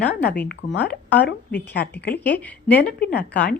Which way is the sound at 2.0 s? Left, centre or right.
Left.